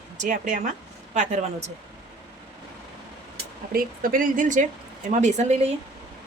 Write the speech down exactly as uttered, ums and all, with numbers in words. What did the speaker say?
જે આપણે આમાં પાથરવાનો છે. આપણે એક તપેલી લીધેલ છે, એમાં બેસન લઈ લઈએ.